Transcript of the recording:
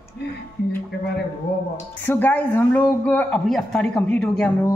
So guys हम लोग अभी अफ्तारी कंप्लीट हो गया, हम लोग।